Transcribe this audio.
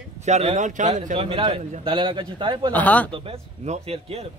Se arruinó el channel, se arruinó el channel ya. Dale la cachetada y después la dos besos. No. Si él quiere.